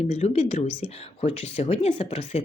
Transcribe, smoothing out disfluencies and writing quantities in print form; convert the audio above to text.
Любі друзі! Хочу сьогодні запросити.